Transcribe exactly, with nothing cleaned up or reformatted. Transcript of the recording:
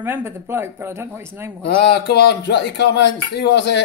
Remember the bloke, but I don't know what his name was. Ah, come on, drop your comments. Who was it?